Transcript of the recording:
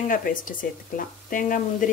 தேங்காய் பேஸ்ட்டு சேர்த்துக்கலாம். தேங்காய் முந்திரி.